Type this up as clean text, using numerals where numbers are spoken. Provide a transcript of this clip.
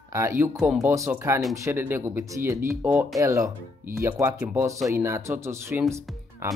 Yuko Mbosso Khan Mshedede kupitia DOL ya kwake Mbosso ina total streams.